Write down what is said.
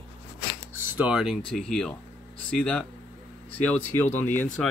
Starting to heal. See that? See how it's healed on the inside?